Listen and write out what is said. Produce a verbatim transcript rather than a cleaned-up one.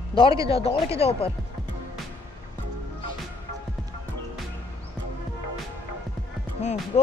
दौड़ के जाओ, दौड़ के जाओ ऊपर। हम्म, गो।